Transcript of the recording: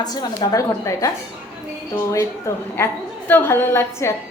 আছে, মানে দাদার ঘরটা এটা। তো এই তো এত ভালো লাগছে।